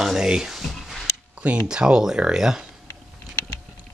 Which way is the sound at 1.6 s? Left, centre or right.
Centre.